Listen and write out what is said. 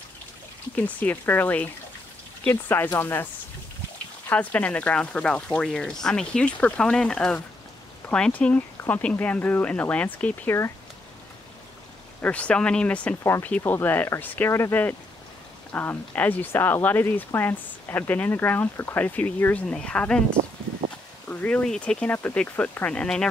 You can see a fairly good size on this. Has been in the ground for about 4 years. I'm a huge proponent of planting clumping bamboo in the landscape here. There's so many misinformed people that are scared of it. As you saw, a lot of these plants have been in the ground for quite a few years and they haven't really taken up a big footprint, and they never